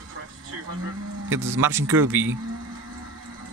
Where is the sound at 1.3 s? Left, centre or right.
Right.